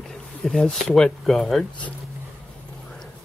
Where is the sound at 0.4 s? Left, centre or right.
Centre.